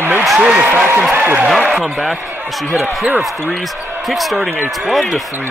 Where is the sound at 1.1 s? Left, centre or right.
Right.